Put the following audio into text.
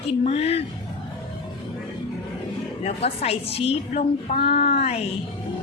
กินมาก แล้วก็ใส่ชีสลงไป